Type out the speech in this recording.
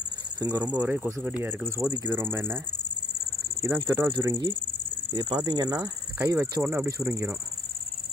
இங்கே ரொம்ப ஒரே கொசுக்கடியாக இருக்குது, சோதிக்குது ரொம்ப என்ன. இதுதான் சிற்றால் சுருங்கி. இது பார்த்தீங்கன்னா கை வச்ச உடனே அப்படியே சுருங்கிரும்.